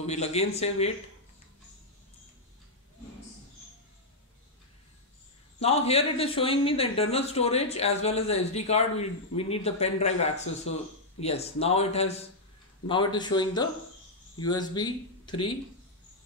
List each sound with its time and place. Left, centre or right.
0.0 s speech: centre
5.6 s speech: centre